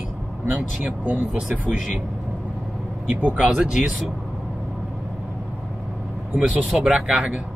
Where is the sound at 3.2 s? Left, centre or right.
Centre.